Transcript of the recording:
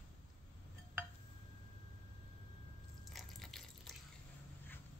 (no speech)